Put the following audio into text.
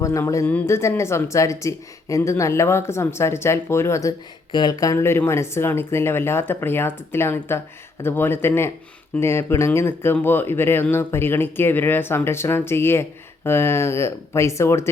നമ്മൾ എന്ത് തന്നെ സംസാരിച്ച് എന്ത് നല്ല വാക്ക് സംസാരിച്ചാൽ പോലും അത് കേൾക്കാനുള്ളൊരു മനസ്സ് കാണിക്കുന്നില്ല. വല്ലാത്ത പ്രയാസത്തിലാണ് ഇത്ത. അതുപോലെ തന്നെ പിണങ്ങി നിൽക്കുമ്പോൾ ഇവരെ ഒന്ന് പരിഗണിക്കുക, ഇവരെ സംരക്ഷണം ചെയ്യുക, പൈസ കൊടുത്ത്.